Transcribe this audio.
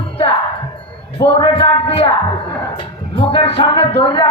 বউরে ডাক দিয়া মুখের সামনে ধইরা।